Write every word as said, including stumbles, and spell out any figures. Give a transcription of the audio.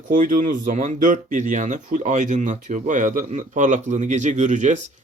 Koyduğunuz zaman dört bir yanı full aydınlatıyor. Bayağı da parlaklığını gece göreceğiz.